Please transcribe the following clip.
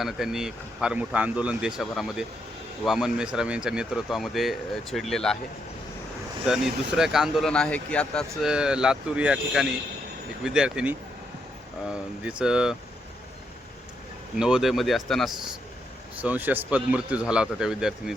त्यांनी एक फार मोठं आंदोलन देशभरामध्ये वामन मेश्राम यांच्या नेतृत्वामध्ये छेडलेलं आहे. तर आणि दुसरं एक आंदोलन आहे की आताच लातूर या ठिकाणी एक विद्यार्थिनी जिचं नवोदयमध्ये असताना संशयास्पद मृत्यू झाला होता त्या विद्यार्थिनीचा.